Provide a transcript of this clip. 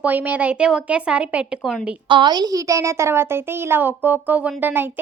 పొయ్యి మీద అయితే ఒకేసారి పెట్టుకోండి. ఆయిల్ హీట్ అయిన తర్వాత అయితే ఇలా ఒక్కొక్క ఉండనైతే.